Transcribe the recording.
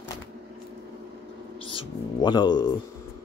Swaddle.